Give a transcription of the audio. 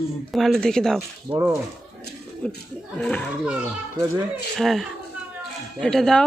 ভালো দেখে দাও। বড় ঠিক আছে। হ্যাঁ, এটা দাও।